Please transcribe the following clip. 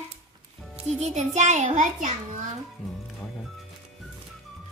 姐姐等下也会讲哦。嗯，好。